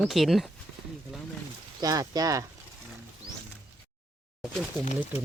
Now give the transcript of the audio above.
ขิน จ้าจ้า เป็นกลุ่มเลยตุน